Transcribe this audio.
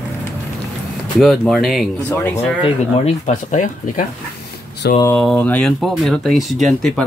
Good morning. Good morning, sir. Okay, good morning. Pasok tayo. Halika. So, ngayon po, meron tayong estudyante para